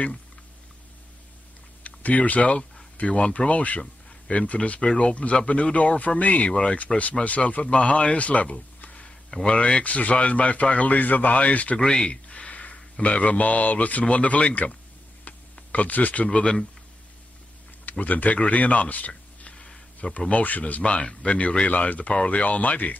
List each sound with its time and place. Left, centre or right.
1.8 s a man's voice: left
6.5 s a man's voice: left
11.7 s speech: centre
12.1 s a sound: left
13.0 s a man's voice: left
15.7 s a man's voice: left
18.0 s speech: left
19.5 s a sound: centre
20.2 s a man's voice: left
20.9 s a man's voice: left